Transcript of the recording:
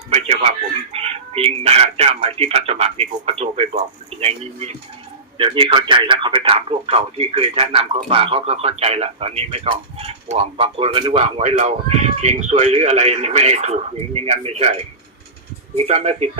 ไม่ใช่ว่าผม ทิ้งนะฮะเจ้าใหม่ที่พัสมัครนี่ผมก็โทรไปบอกมันเป็นอย่างนี้นี่ เดี๋ยวนี้เข้าใจแล้วเขาไปถามพวกเก่าที่เคยแนะนำเขามาเขาก็เข้าใจละตอนนี้ไม่ต้องห่วงบางคนก็นึกว่าหวยเราเฮงซวยหรืออะไรนี่ไม่ให้ถูกอย่างนี้งั้นไม่ใช่ คือถ้าไม่ติด